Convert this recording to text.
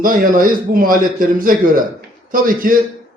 Yanayız bu maliyetlerimize göre. Tabii ki.